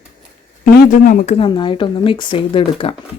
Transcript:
ഇനി ഇത് നമുക്ക് നന്നായിട്ടൊന്ന് മിക്സ് ചെയ്തെടുക്കാം.